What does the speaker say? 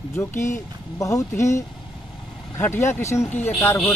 जो कि बहुत ही घटिया किस्म की ये कार हो।